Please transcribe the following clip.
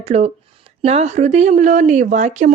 నా హృదయంలో నీ వాక్యము.